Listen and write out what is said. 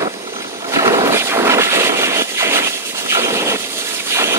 (no speech)